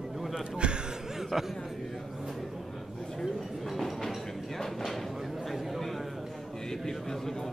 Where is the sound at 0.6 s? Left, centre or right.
Right.